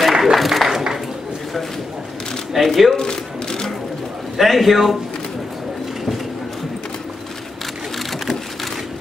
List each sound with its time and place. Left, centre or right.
0.1 s a sound: centre
2.5 s speech: centre
3.0 s shuffling cards: centre
4.4 s a man's voice: centre